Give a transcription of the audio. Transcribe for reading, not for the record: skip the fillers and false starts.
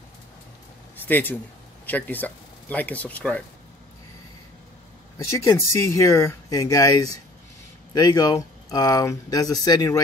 Stay tuned. Check this out. Like and subscribe. As you can see here, and guys, there you go. That's the setting right.